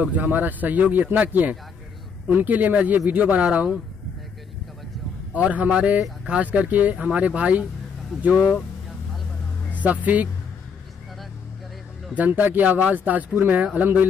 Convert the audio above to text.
जो हमारा सहयोग इतना किए हैं उनके लिए मैं ये वीडियो बना रहा हूँ। और हमारे खास करके हमारे भाई जो शफीक जनता की आवाज़ ताजपुर में है, अल्हम्दुलिल्लाह।